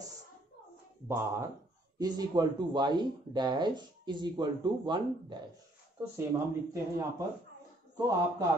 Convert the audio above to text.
S bar is equal to y dash is equal to 1 dash. तो same हम लिखते हैं यहाँ पर, तो आपका।